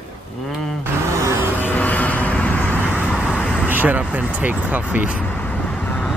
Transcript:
Shut up and take coffee.